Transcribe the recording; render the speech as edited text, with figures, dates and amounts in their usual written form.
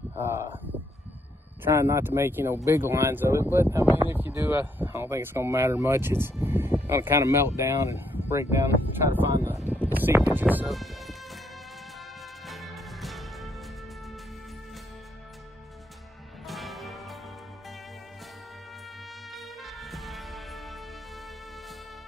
Trying not to make, you know, big lines of it, but I mean, if you do, I don't think it's gonna matter much. It's gonna kind of melt down and break down and try to find the seepage and stuff.